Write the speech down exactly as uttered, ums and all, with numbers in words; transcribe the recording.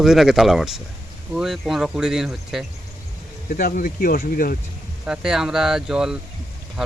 কতদিন আগে তালা মারছে? ওই পনেরো কুড়ি দিন হচ্ছে। এতে আপনাদের কি অসুবিধা হচ্ছে? তাতে আমরা জল।